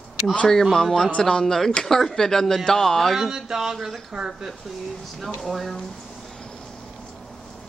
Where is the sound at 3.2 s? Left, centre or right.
Centre.